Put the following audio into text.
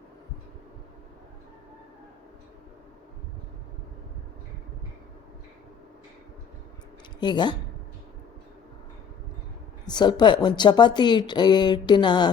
ಈಗ ಸ್ವಲ್ಪ ಒಂದು ಚಪಾತಿ ಹಿಟ್ಟಿನ.